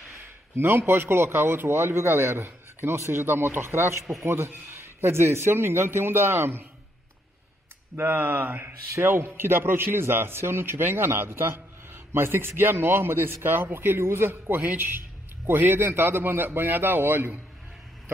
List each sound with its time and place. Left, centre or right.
0.1 s a man's voice: right
7.9 s a man's voice: right